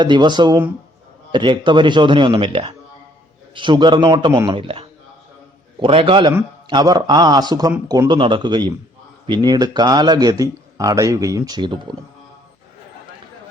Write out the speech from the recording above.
ദിവസവും രക്തപരിശോധനയൊന്നുമില്ല, ഷുഗർ നോട്ടമൊന്നുമില്ല. കുറേ കാലം അവർ ആ അസുഖം കൊണ്ടു നടക്കുകയും പിന്നീട് കാലഗതി അടയുകയും ചെയ്തു പോന്നു.